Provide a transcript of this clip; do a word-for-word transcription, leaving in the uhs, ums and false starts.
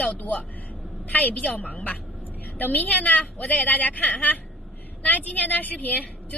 较多，他也比较忙吧。等明天呢，我再给大家看哈。那今天的视频就。